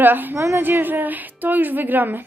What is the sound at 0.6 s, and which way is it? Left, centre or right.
A woman's voice, right.